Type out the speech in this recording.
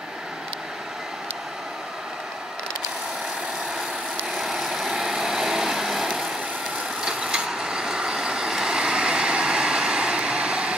(no speech)